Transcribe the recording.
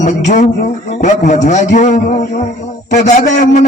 મજ્જો કોક વધવા ગયો તો દાદા મને.